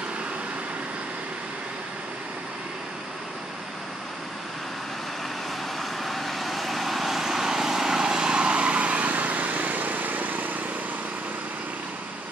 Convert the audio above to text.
(no speech)